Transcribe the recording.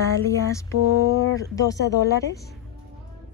Dalias por 12 dólares.